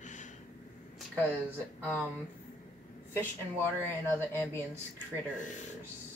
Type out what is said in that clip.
Because, fish and water and other ambience critters.